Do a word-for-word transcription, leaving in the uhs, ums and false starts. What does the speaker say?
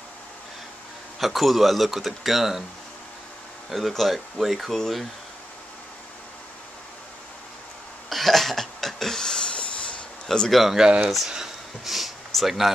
How cool do I look with a gun? I look like way cooler. How's it going, guys? It's like nine.